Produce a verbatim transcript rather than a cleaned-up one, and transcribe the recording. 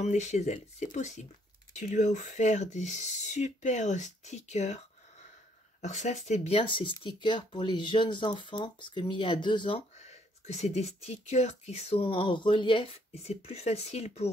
Emmener chez elle, c'est possible. Tu lui as offert des super stickers. Alors ça, c'est bien, ces stickers pour les jeunes enfants, parce que Mia a deux ans, parce que c'est des stickers qui sont en relief et c'est plus facile pour